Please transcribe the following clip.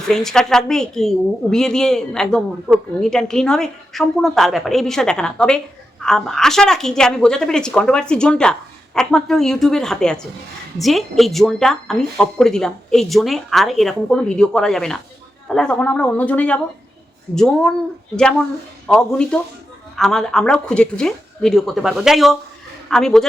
French কাট রাখবে কি উবিয়ে দিয়ে একদম পুরো neat and clean হবে, সম্পূর্ণ তার ব্যাপার, এই বিষয় দেখা না। তবে আশা রাখি যে আমি বোঝাতে পেরেছি কন্ট্রোভার্সি জোনটা একমাত্র ইউটিউবের হাতে আছে, যে এই জোনটা আমি অফ করে দিলাম, এই জোনে আর এরকম কোনো ভিডিও করা যাবে না, তাহলে তখন আমরা অন্য জোনে যাব। জোন যেমন অগণিত, আমরাও খুঁজে খুঁজে ভিডিও করতে পারবো। যাই হোক, আমি বোঝা।